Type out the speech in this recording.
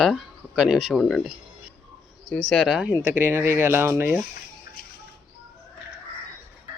ఒక్క నిమిషం ఉండండి. చూసారా ఇంత గ్రీనరీగా ఎలా ఉన్నాయో.